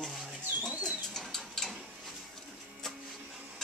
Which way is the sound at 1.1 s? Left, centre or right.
Centre.